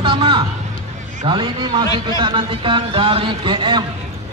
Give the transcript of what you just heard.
Pertama kali ini masih kita nantikan dari GM.